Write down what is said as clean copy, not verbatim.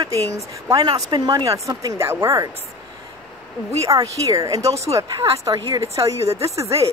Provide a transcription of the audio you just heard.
Things, why not spend money on something that works? We are here, and those who have passed are here to tell you that this is it.